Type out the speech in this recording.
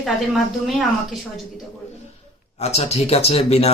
তাদের মাধ্যমে আমাকে সহযোগিতা করবেন। আচ্ছা ঠিক আছে বিনা।